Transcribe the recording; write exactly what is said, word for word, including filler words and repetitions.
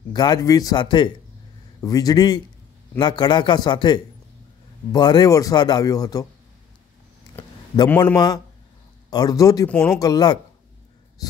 ગાજવીજ સાથે, વીજળીના કડાકા સાથે ભારે વરસાદ આવ્યો હતો. દમણમાં અડધોથી પોણો કલાક.